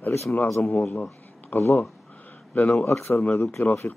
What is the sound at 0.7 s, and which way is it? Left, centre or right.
A man's voice, left.